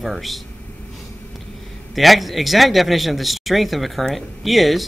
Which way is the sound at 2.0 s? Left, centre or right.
Centre.